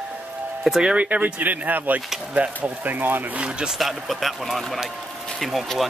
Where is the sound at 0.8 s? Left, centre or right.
Centre.